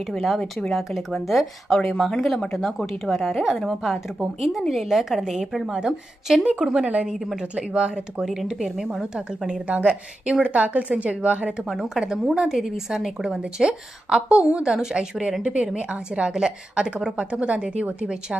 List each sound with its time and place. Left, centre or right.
0.7 s a woman's voice: centre
7.1 s a woman's voice: centre
7.3 s a woman's voice: centre
9.8 s a woman's voice: right